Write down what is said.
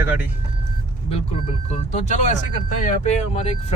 गाड़ी। बिल्कुल बिल्कुल। तो चलो ऐसे करते हैं, यहाँ पे हमारे एक।